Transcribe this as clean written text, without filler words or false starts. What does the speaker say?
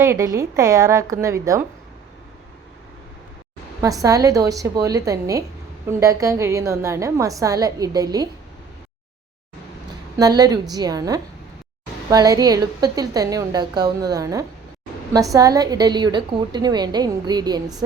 ഇഡലി തയ്യാറാക്കുന്ന വിധം: മസാല ദോശ പോലെ തന്നെ ഉണ്ടാക്കാൻ കഴിയുന്ന ഒന്നാണ് മസാല ഇഡലി. നല്ല രുചിയാണ്. വളരെ എളുപ്പത്തിൽ തന്നെ ഉണ്ടാക്കാവുന്നതാണ്. മസാല ഇഡലിയുടെ കൂട്ടിന് വേണ്ട ഇൻഗ്രീഡിയൻസ്.